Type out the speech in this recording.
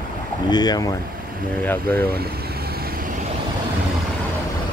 Yeah, man. Now you go round.